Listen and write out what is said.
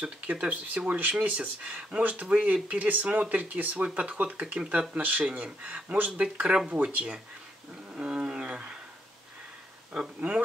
Все-таки это всего лишь месяц. Может, вы пересмотрите свой подход к каким-то отношениям, может быть, к работе.